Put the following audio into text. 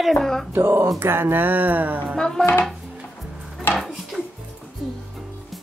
るの？どうかな。ママ。